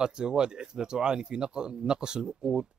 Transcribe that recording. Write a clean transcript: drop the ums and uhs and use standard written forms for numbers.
وادي عتبة تعاني في نقص الوقود.